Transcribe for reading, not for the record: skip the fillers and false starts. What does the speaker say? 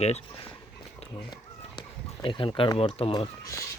তো এখানকার বর্তমান।